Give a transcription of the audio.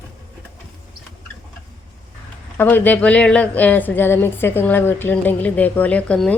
അപ്പോൾ ഇതേപോലെയുള്ള സുജാത മിക്സിയൊക്കെ നിങ്ങളെ വീട്ടിലുണ്ടെങ്കിൽ ഇതേപോലെയൊക്കെ ഒന്ന്